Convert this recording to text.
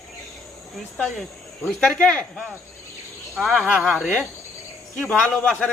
19 তারিখে। 19 তারিখে? হ্যাঁ। আহা হা রে, কি ভালোবাসা।